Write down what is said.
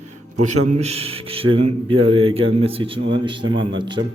Boşanmış kişilerin bir araya gelmesi için olan işlemi anlatacağım.